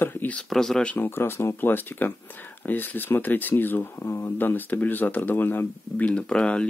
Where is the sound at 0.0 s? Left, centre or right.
Left.